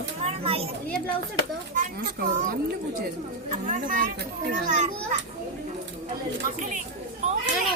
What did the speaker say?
Blouse എടുത്തോ? Ash colour നല്ല പൂച്ചയായിരുന്നു, നല്ല പാൽ കട്ടി.